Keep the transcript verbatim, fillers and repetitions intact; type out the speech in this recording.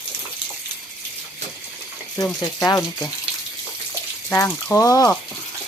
ช่วงเช้าๆนี่แก ล้างคอก